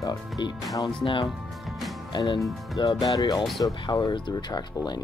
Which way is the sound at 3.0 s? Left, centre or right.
Left.